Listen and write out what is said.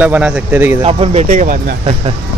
बना सकते थे किधर. अपन बैठेंगे बाद में.